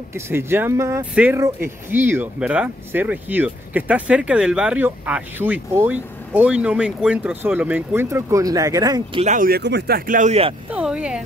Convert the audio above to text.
Que se llama Cerro Ejido, ¿verdad? Cerro Ejido, que está cerca del barrio Ayuí. Hoy no me encuentro solo, me encuentro con la gran Claudia. ¿Cómo estás, Claudia? Todo bien.